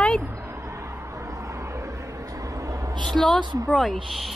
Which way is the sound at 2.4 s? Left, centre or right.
Right.